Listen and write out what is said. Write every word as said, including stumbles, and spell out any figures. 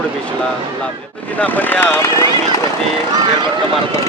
बीचला लाभले. पद्धतीनं आपण या मुरुड बीचवरती फेरफटका मारत असतो.